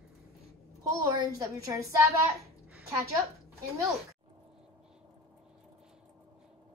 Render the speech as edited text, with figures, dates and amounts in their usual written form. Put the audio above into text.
Whole orange that we were trying to stab at, ketchup, and milk.